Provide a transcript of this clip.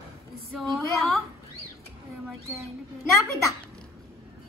സോഹ, മറ്റേ നാപ്പിത്ത.